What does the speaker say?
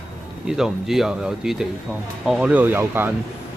呢度唔知又有啲地方，哦，我呢度有間。